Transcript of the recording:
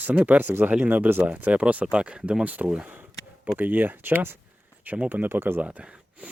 Восени персик взагалі не обрізаю. Це я просто так демонструю. Поки є час, чому б і не показати.